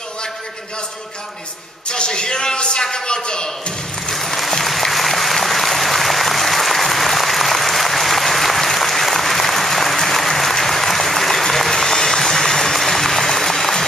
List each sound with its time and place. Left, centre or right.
1.9 s a man's voice: left
4.1 s applause: centre